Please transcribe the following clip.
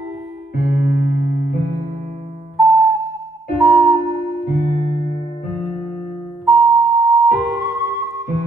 (no speech)